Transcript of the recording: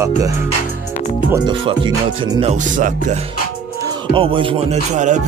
What the fuck you know to no sucker? Always wanna try to